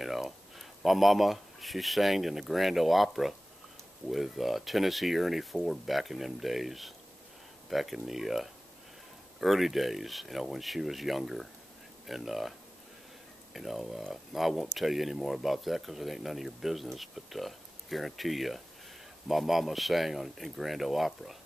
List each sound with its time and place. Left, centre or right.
0.0 s speech: centre